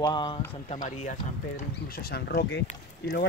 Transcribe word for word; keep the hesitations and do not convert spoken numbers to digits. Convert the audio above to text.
Juan, Santa María, San Pedro, incluso San Roque. Y luego